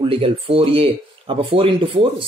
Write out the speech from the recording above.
புள்ளிகள் 4A. அப்போ 4 × 4.